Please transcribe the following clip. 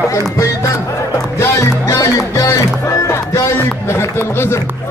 الفيدان جايك جايك جايك جايك لحد الغزل.